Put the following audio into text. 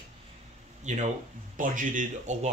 You know, budgeted a